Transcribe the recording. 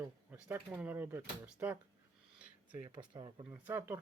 Ось так можна робити, ось так. Це я поставив конденсатор.